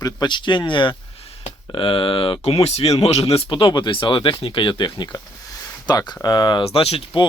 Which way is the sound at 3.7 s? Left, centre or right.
Left.